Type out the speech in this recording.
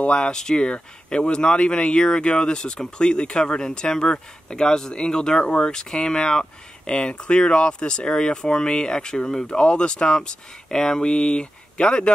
Last year. It was not even a year ago. This was completely covered in timber. The guys with Engle Dirtworx came out and cleared off this area for me, actually removed all the stumps, and we got it done.